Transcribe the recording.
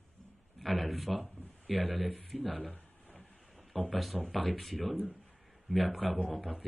à l'alpha et à l'aleph final, en passant par epsilon, mais après avoir emprunté